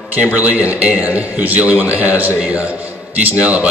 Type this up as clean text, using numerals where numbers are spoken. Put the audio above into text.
Kimberly, and Ann, who's the only one that has a decent alibi.